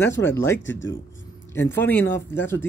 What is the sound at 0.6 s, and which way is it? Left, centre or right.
Speech, left.